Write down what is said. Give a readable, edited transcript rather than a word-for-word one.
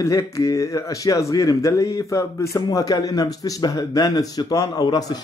هيك أشياء صغيرة مدليه، فبسموها كال انها مش تشبه دان الشيطان أو راس.